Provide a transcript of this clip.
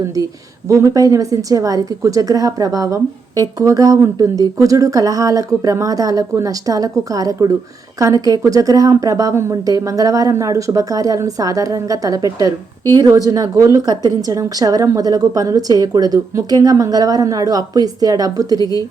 భూమిపై నివసించే వారికి కుజగ్రహ ప్రభావం ఎక్కువగా ఉంటుంది. కుజుడు కలహాలకు, ప్రమాదాలకు, నష్టాలకు కారకుడు. కనుకే కుజగ్రహం ప్రభావం ఉంటే మంగళవారం నాడు శుభకార్యాలను సాధారణంగా తలపెట్టరు. ఈ రోజున గోళ్లు కత్తిరించడం, క్షవరం మొదలగు పనులు చేయకూడదు. ముఖ్యంగా మంగళవారం నాడు అప్పు ఇస్తే ఆ డబ్బు తిరిగి